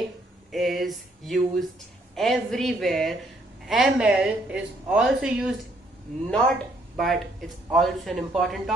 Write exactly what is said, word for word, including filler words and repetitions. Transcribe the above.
Is used everywhere. M L is also used, not, but it's also an important